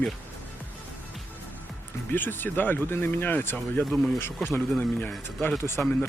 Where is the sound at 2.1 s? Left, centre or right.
Left.